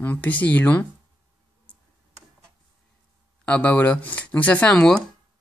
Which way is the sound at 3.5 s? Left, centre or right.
Centre.